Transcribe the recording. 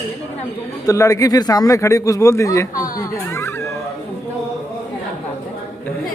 तो लड़की फिर सामने खड़ी, कुछ बोल दीजिए।